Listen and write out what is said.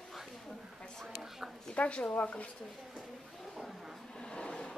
Спасибо. И также лакомство.